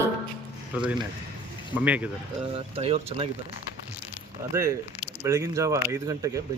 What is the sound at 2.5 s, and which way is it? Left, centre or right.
Speech, right.